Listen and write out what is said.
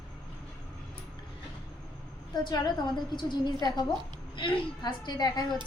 তো চলো তোমাদের কিছু জিনিস দেখাবো। ফার্স্টে দেখাই হচ্ছে।